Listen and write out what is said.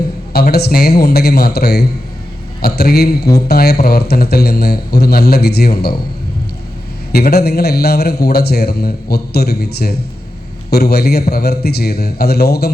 അവിടെ സ്നേഹം ഉണ്ടെങ്കിൽ മാത്രമേ അത്രയും കൂട്ടായ പ്രവർത്തനത്തിൽ നിന്ന് ഒരു നല്ല വിജയം ഉണ്ടാവൂ. ഇവിടെ നിങ്ങളെല്ലാവരും കൂടെ ചേർന്ന് ഒത്തൊരുമിച്ച് ഒരു വലിയ പ്രവൃത്തി ചെയ്ത് അത് ലോകം.